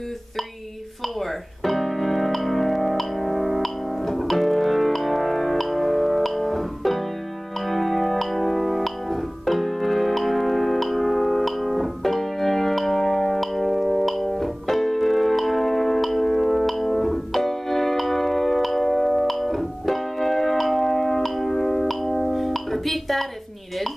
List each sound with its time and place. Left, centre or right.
1.0 s keyboard: centre
7.6 s music: centre